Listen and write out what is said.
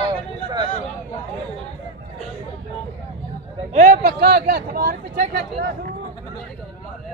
اے پکا اگے ہتھ مار، پچھے کھچ لے۔